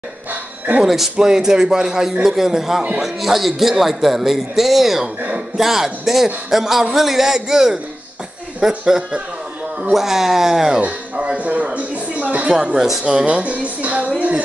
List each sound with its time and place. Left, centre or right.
0.3 s dog: right
0.8 s a man's voice: centre
10.8 s speech: right